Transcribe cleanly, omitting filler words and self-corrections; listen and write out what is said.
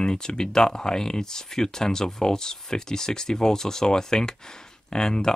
Need to be that high. It's a few tens of volts, 50, 60 volts or so, I think, and that